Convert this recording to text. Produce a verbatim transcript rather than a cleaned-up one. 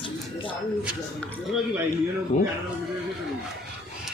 হুম?